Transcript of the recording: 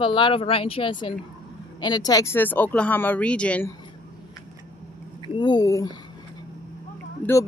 A lot of ranchers in the Texas, Oklahoma region who do.